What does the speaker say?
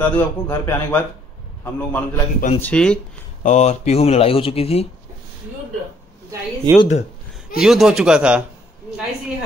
बता दूं आपको, घर पे आने के बाद हम लोग मालूम चला कि पंछी और पीहू में लड़ाई हो चुकी थी, युद्ध हो चुका था।